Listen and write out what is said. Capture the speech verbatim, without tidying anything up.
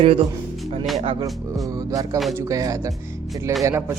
કર્યો હતો અને આગળ દ્વારકા બાજુ ગયા હતા. એટલે એના પછી.